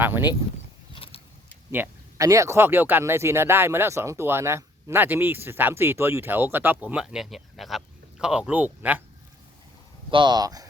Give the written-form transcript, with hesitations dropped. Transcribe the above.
างไว้นี้ เนี่ย อันเนี้ยคอกเดียวกันในซีนะได้มาแล้วสองตัวนะ น่าจะมีอีกสามสี่ตัวอยู่แถวกระต๊อบผมอะเนี่ยนะครับเขาออกลูกนะ ก็